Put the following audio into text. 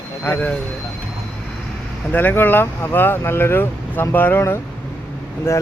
അതെ അതെ, എന്തായാലും കൊള്ളാം. അപ്പോൾ നല്ലൊരു സംഭാരമാണ് എന്തായാലും.